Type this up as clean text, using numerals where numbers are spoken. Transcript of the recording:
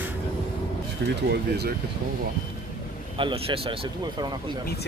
Scrivi tu Alvise che sono qua. Allora Cesare, se tu vuoi fare una cosa. Inizia.